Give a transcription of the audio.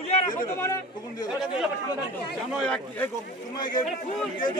কেন?